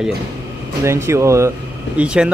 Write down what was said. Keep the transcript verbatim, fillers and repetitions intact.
眼。冷气我以前。